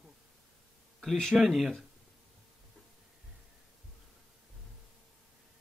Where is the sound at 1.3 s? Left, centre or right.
Centre.